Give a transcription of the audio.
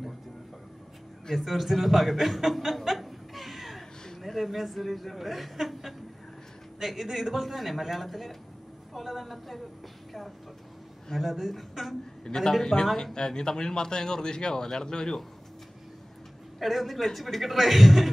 Yes, original Fahad. പിന്നെ രമ്യ സുരേഷ് ഉണ്ട്. ഇതുപോലെ തന്നെ മലയാളത്തിലെ പോലെ തന്നത്തെ ഒരു ക്യാരക്ടർ. എന്നാലത് ഇനി തമിഴിൽ മാത്രമേ ഞങ്ങൾക്ക് പ്രതീക്ഷിക്കാവോ? മലയാളത്തിൽ വരുമോ? എടേ ഒന്ന് ക്ലച്ച് പിടിക്കട്ടെ.